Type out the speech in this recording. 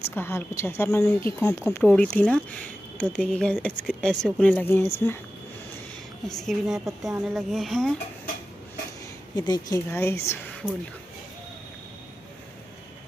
इसका हाल कुछ ऐसा, मैंने इनकी कॉम्प कॉम्प तोड़ी थी ना, तो देखिएगा ऐसे उगने लगे हैं इसमें, इसके भी नए पत्ते आने लगे हैं। ये देखिए गाइस फूल।